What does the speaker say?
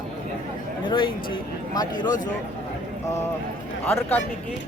నిర్వహించి మాకు ఈరోజు ఆర్డర్ కాపీకి.